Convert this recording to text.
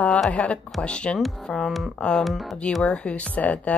I had a question from a viewer who said that